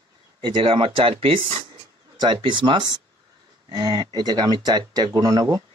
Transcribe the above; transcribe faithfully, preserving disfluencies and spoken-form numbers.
এই জায়গায় আমার চার পিস চার পিস মাছ, এই জায়গায় আমি চারটা গুঁড়ো নেব।